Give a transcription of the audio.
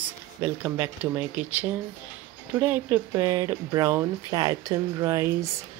Welcome back to my kitchen. Today I prepared brown flattened rice.